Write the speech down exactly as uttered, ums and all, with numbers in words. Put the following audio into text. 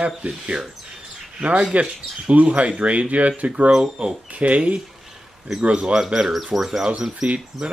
Here. Now I get blue hydrangea to grow okay. It grows a lot better at four thousand feet, but